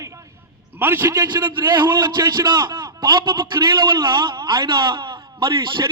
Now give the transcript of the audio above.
మనిషి చేసిన ద్రోహం వల్ల చేసిన పాపపు క్రియల వల్ల ఆయన మరి.